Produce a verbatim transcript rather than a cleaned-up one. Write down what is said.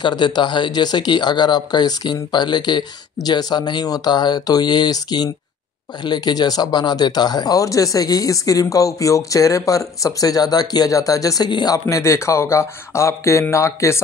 कर देता है। जैसे कि अगर आपका स्किन पहले के जैसा नहीं होता है तो ये स्किन पहले के जैसा बना देता है। और जैसे कि इस क्रीम का उपयोग चेहरे पर सबसे ज़्यादा किया जाता है। जैसे कि आपने देखा होगा आपके नाक के।